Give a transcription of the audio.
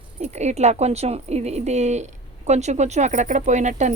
ఇట్లా కొంచెం ఇది కొంచెం కొంచెం అక్కడక్కడ పోయినట్టు.